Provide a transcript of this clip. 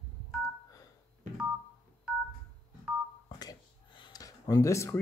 Okay. On this screen.